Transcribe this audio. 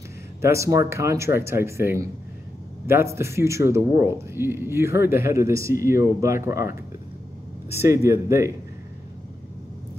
That smart contract type thing, that's the future of the world. You heard the head of the CEO of BlackRock say the other day.